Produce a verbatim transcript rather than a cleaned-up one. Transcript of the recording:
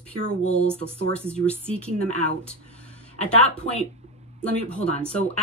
Pure wools, those sources, you were seeking them out. At that point, let me hold on. So.